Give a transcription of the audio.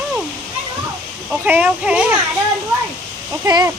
โอเค โอเค มีหมาเดินด้วย โอเค